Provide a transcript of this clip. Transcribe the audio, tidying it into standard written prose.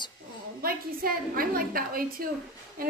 Like you said, I'm like that way too. And